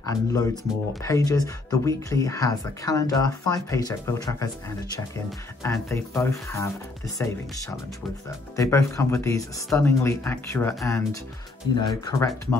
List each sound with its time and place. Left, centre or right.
0.0 s speech: centre
5.6 s speech: centre
8.5 s speech: centre